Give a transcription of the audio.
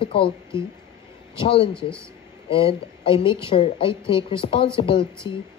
Difficulty, challenges, and I make sure I take responsibility.